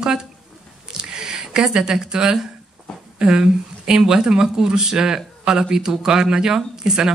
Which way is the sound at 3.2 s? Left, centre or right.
Right.